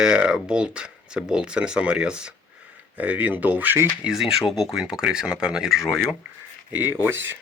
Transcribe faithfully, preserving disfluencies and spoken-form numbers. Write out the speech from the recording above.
Болт, це болт, це не саморез. Е, Він довший, і з іншого боку він покрився, напевно, іржою. І ось.